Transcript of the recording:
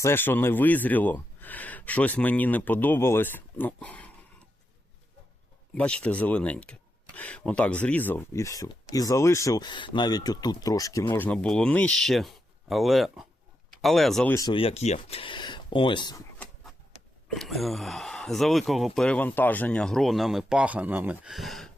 Все, що не визріло, щось мені не подобалось. Ну, бачите, зелененьке. Отак зрізав і все. І залишив, навіть отут трошки можна було нижче, але залишив як є. Ось. За великого перевантаження гронами, пагонами.